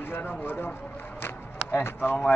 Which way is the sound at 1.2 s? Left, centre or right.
Left.